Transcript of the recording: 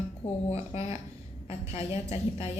Maggo va atthāya ca hitāya